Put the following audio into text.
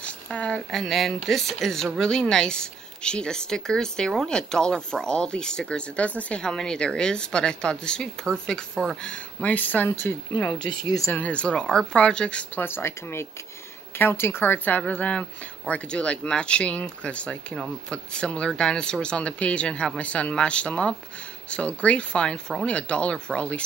And then this is a really nice sheet of stickers. They were only $1 for all these stickers. It doesn't say how many there is, but I thought this would be perfect for my son to, you know, just use in his little art projects. Plus, I can make counting cards out of them, or I could do like matching, because like, you know, put similar dinosaurs on the page and have my son match them up. So a great find for only $1 for all these.